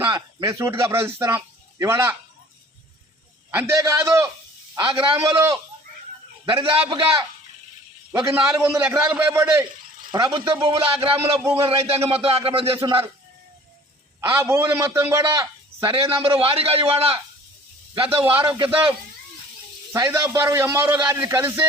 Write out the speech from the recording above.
మేము సూటిగా ప్రశ్నిస్తున్నాం ఇవాళ. అంతేకాదు, ఆ గ్రామంలో దరిదాపుగా ఒక 400 ఎకరాలు పైబడి ప్రభుత్వ భూములు ఆ గ్రామంలో భూములు రైతాంగం మొత్తం ఆక్రమణ చేస్తున్నారు. ఆ భూములు మొత్తం కూడా సరే నంబరు వారిగా ఇవాళ గత వారం క్రితం సైదాపురం ఎంఆర్ఓ గారిని కలిసి.